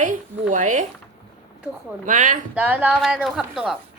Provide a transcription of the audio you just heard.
บวย ทุกคน มา เดี๋ยวเรามาดูคำตอบ